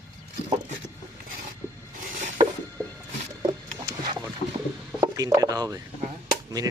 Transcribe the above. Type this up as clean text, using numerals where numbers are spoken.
মোট 3 টাকা হবে। হ্যাঁ। মিনিট।